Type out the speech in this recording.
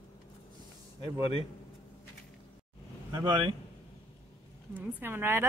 Hey, buddy. Hi, buddy. He's coming right up.